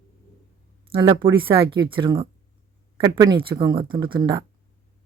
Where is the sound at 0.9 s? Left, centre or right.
Right.